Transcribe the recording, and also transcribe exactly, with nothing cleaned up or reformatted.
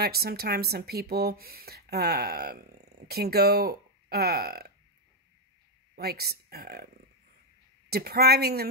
Sometimes some people uh, can go uh, like uh, depriving them.